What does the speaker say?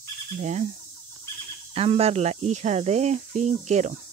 Vean. Ámbar, la hija de Finquero.